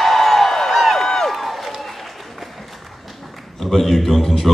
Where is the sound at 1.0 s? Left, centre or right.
Centre.